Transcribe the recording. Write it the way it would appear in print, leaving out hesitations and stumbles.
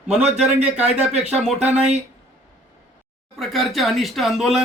मनोज जरांगे कायद्यापेक्षा मोठा नाही. प्रकारचे अनिष्ट आंदोलन.